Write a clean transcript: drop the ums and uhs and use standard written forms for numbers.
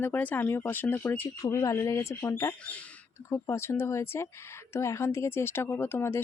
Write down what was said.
করেছে, আমিও পছন্দ করেছি, খুবই ভালো লেগেছে ফোনটা, খুব পছন্দ হয়েছে। তো এখন থেকে চেষ্টা করব তোমাদের।